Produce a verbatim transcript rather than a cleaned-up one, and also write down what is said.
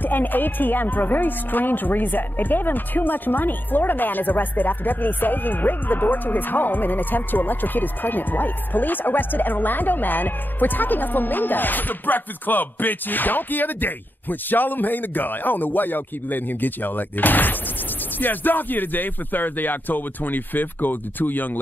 An A T M for a very strange reason. It gave him too much money. Florida man is arrested after deputies say he rigged the door to his home in an attempt to electrocute his pregnant wife. Police arrested an Orlando man for attacking a flamingo. The Breakfast Club, bitches. Donkey of the day with Charlamagne the God. I don't know why y'all keep letting him get y'all like this. Yes, Donkey of the Day for Thursday, October twenty-fifth goes to two young